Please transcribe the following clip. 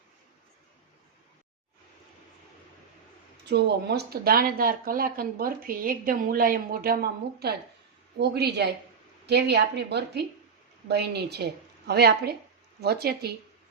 જુઓ, મસ્ત દાણેદાર કલાકંદ બરફી એકદમ મુલાયમ, મોઢામાં મૂકતા જ ઓગળી જાય તેવી આપણી બરફી બની છે. હવે આપણે વચ્ચેથી